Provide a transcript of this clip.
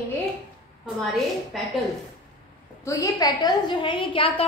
हमारे पेटल्स। तो ये पेटल्स जो है ये क्या काम